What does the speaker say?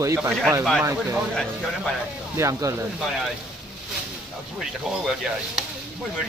100块卖给两个人。